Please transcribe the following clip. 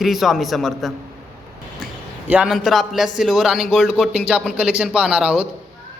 श्री स्वामी समर्थ. यानंतर आपल्या सिल्वर आणि गोल्ड कोटिंगचे आपण कलेक्शन पाहणार आहोत.